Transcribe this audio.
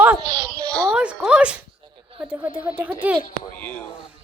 Koş koş. Hadi hadi hadi hadi. For you.